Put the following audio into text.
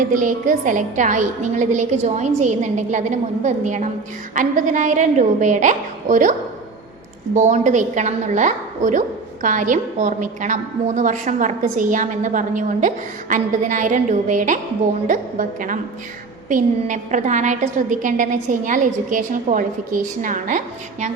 ഇതിലേക്ക് സെലക്ട് ആയി നിങ്ങളിതിലേക്ക് ജോയിൻ ചെയ്യുന്നുണ്ടെങ്കിൽ അതിന് മുൻപ് എന്ത് ചെയ്യണം? 50,000 രൂപയുടെ ഒരു ബോണ്ട് വെക്കണം എന്നുള്ള ഒരു കാര്യം ഓർമ്മിക്കണം. 3 വർഷം വർക്ക് ചെയ്യാമെന്ന് പറഞ്ഞുകൊണ്ട് 50,000 രൂപയുടെ ബോണ്ട് വെക്കണം. പിന്നെ പ്രധാനമായിട്ട് ശ്രദ്ധിക്കേണ്ടതെന്ന് വെച്ച് കഴിഞ്ഞാൽ എഡ്യൂക്കേഷണൽ ക്വാളിഫിക്കേഷനാണ്. ഞാൻ